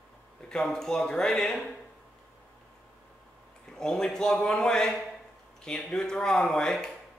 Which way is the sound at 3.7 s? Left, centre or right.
Centre.